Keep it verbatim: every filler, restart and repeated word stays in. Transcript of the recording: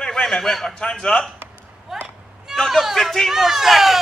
Wait, wait a minute, wait, our time's up? What? No, no, fifteen more seconds!